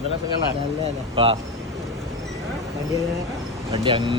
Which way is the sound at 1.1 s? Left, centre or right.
Centre.